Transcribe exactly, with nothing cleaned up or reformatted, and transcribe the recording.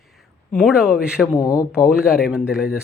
మూడవ విషయము పౌల్ గారు ఏమని తెలియజేస్తారు?